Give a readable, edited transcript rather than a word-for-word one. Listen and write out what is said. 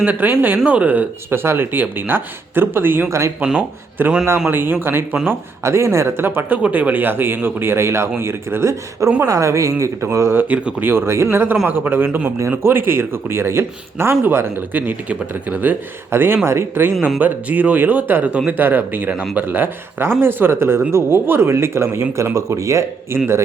இந்த ட்ரெயினில் என்ன ஒரு ஸ்பெஷாலிட்டி அப்படின்னா, திருப்பதியையும் கனெக்ட் பண்ணோம், திருவண்ணாமலையையும் கனெக்ட் பண்ணோம். அதே நேரத்தில் பட்டுக்கோட்டை வழியாக இயங்கக்கூடிய ரயிலாகவும் இருக்கிறது. ரொம்ப நாளாகவே இயங்கிக்கிட்டு இருக்கக்கூடிய ஒரு ரயில், நிரந்தரமாக்கப்பட வேண்டும் அப்படின்னு கோரிக்கை இருக்கக்கூடிய ரயில் 4 வாரங்களுக்கு நீட்டிக்கப்பட்டிருக்கிறது. அதே மாதிரி ட்ரெயின் நம்பர் 07696 அப்படிங்கிற நம்பரில் ராமேஸ்வரத்திலிருந்து ஒவ்வொரு வெள்ளிக்கிழமையும் கிளம்பக்கூடிய இந்த ரயில்.